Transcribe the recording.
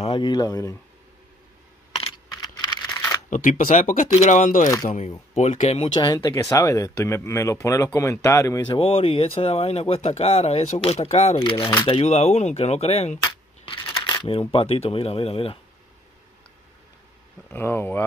Águila, miren. ¿Sabe por qué estoy grabando esto, amigo? Porque hay mucha gente que sabe de esto y me lo pone en los comentarios. Me dice: "Bori, esa vaina cuesta cara, eso cuesta caro". Y la gente ayuda a uno, aunque no crean. Mira, un patito, mira, mira, mira. Oh, wow.